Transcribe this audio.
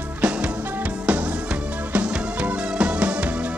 (no speech)